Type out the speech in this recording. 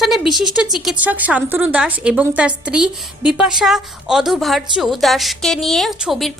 বিশিষ্ট চিকিৎসক শান্তনু দাস এবং তার স্ত্রী বিপাশা অধভার্যু দাসকে নিয়ে ছবির।